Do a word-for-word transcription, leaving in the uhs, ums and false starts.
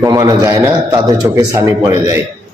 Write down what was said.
কমানো যায় না, তাদের চোখে ছানি পড়ে যায়।